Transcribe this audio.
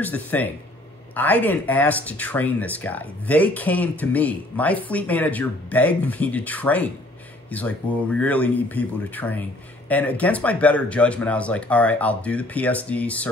Here's the thing. I didn't ask to train this guy. They came to me. My fleet manager begged me to train. He's like, well, we really need people to train. And against my better judgment, I was like, all right, I'll do the PSD.